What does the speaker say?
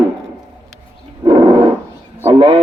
Allah.